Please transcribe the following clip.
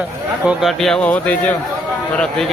કોક ગાંઠી આવો હોતી છે, ખરાબ થઈ.